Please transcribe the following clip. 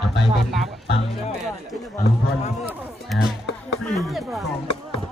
ต่อไปเป็นฝั่ง ลุงพล นะครับ 4-2